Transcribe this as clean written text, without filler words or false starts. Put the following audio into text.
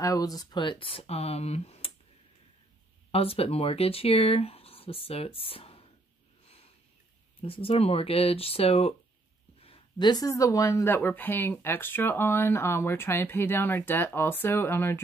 I will just put, I'll just put mortgage here. So it's, this is our mortgage. So this is the one that we're paying extra on. We're trying to pay down our debt also on our